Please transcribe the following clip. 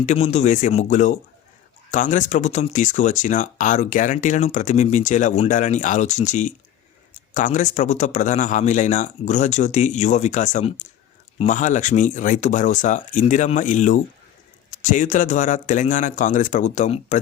ఇంటి ముందు వేసే ముగ్గులో కాంగ్రెస్ ప్రభుత్వం తీసుకువచ్చిన 6 గ్యారంటీలను ప్రతిబింబించేలా ఉండాలని ఆలోచించి కాంగ్రెస్ ప్రభుత్వ ప్రధాన హామీలైన గృహజ్యోతి, యువ వికాసం, మహాలక్ష్మి, రైతు భరోసా, ఇందిరమ్మ ఇల్లు, చేయూతల ద్వారా తెలంగాణ కాంగ్రెస్ ప్రభుత్వం.